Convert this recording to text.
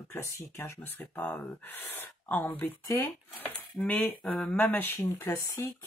classique, hein, je ne me serais pas embêtée. Mais ma machine classique,